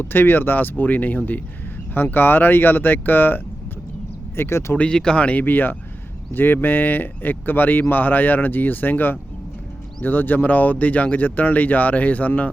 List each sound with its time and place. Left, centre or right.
0.0 s speech: left
4.4 s speech: left
4.9 s speech: centre